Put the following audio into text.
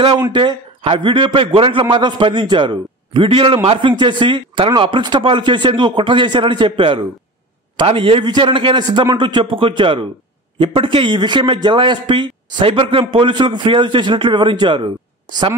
ఇలా ఉంటే ఆ వీడియోపై గోరంట్ల మాధవ్ స్పందించారు. వీడియోలను మార్ఫింగ్ చేసి తనను అప్రతిష్టపాలు చేసేందుకు కుట్ర చేశారని చెప్పారు. తాను ఏ విచారణకైనా సిద్ధమంటూ చెప్పుకొచ్చారు. ఇప్పటికే ఈ విషయమై జిల్లా SP cyber crime పోలీసులకు ఫిర్యాదు చేసినట్లు వివరించారు.